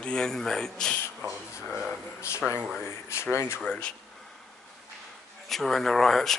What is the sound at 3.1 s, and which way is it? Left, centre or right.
Speech, left.